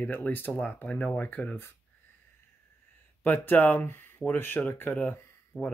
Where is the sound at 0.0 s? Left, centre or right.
Left.